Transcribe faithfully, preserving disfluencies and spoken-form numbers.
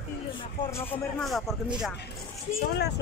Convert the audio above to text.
Mejor no comer nada porque mira, son las